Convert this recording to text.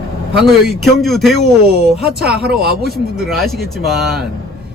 방금 여기 경주 대호 하차 하러 와보신 분들은 아시겠지만